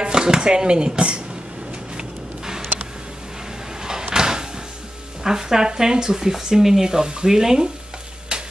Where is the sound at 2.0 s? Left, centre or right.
Centre.